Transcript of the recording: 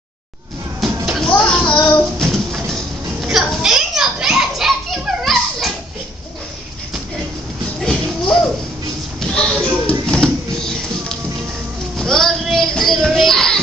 Whoa. Come Angel, pay attention, we're wrestling. Woo. Go, little.